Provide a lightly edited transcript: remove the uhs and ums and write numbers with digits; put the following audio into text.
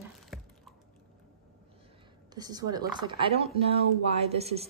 This is what it looks like. I don't know why this is